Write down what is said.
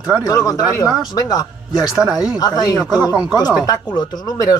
Todo lo contrario. Venga. Ya están ahí, haz ahí codo con codo. Tu espectáculo, tus números.